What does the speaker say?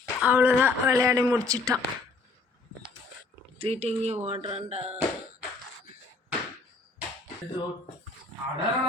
அவ்வளோதான், விளையாடி முடிச்சிட்டான். தூக்கிட்டு எங்கேயும் ஓடுறான்டா. அட.